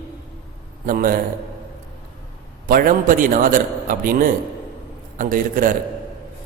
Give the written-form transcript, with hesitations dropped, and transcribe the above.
நம்ம பழம்பதிநாதர் அப்படின்னு அங்கே இருக்கிறார்.